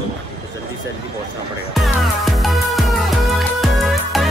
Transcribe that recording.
तो जल्दी से जल्दी पहुँचना पड़ेगा।